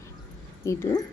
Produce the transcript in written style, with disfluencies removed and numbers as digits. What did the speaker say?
ಇದು.